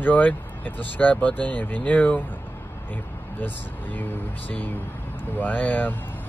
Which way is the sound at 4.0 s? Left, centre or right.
Left.